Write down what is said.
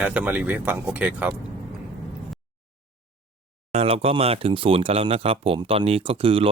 จะมารีวิวให้ฟังโอเคครับ เราก็มาถึงศูนย์กันแล้วนะครับผมตอนนี้ก็คือร